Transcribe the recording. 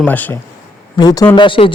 মাসে। মিথুন রাশির।